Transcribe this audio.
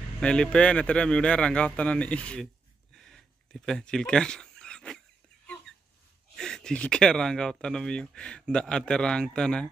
Nelipe netere miude rangao tana ni. Lipe chilke chilke rangao tana miu da ate rang tana.